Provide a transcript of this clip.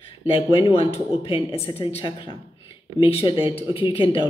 Like when you want to open a certain chakra, make sure that, okay, you can download.